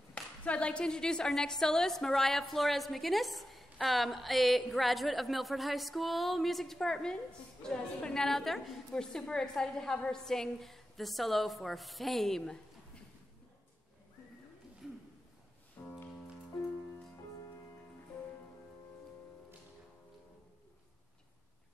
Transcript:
So I'd like to introduce our next soloist, Mariah Flores McGinnis, a graduate of Milford High School Music Department. Just putting that out there. We're super excited to have her sing the solo for Fame.